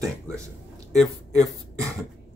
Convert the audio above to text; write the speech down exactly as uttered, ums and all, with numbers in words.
Think, listen, if, if,